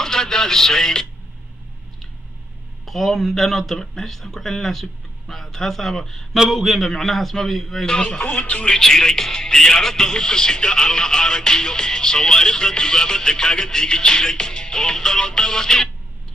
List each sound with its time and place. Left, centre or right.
0.0 s a man's voice: centre
2.8 s speech: centre
6.3 s speech: centre
7.8 s speech: centre
8.3 s speech: left
8.6 s speech: centre